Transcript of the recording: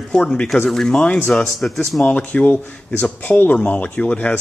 Important because it reminds us that this molecule is a polar molecule. It has